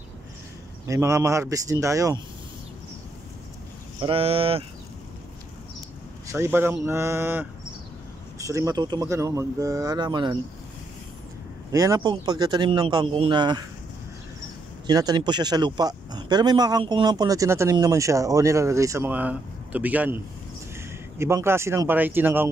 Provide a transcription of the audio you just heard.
May mga ma-harvest din tayo. Para sa iba lang na gusto rin matuto maghalamanan. Ganyan lang po pagtatanim ng kangkong na tinatanim po siya sa lupa. Pero may mga kangkong lang po na tinatanim naman siya o nilalagay sa mga tubigan. Ibang klase ng variety ng kangkong.